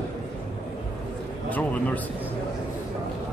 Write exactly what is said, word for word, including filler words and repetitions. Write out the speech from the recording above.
Draw the Mercy.